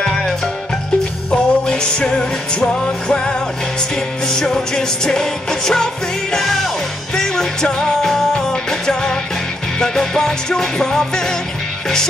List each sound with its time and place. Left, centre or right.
1.3 s music: left
4.5 s music: centre
9.8 s music: centre